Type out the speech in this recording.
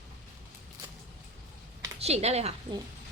ฉีกได้เลยค่ะนี่